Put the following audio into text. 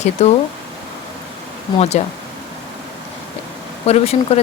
খেতেও মজা। পরিবেশন করে।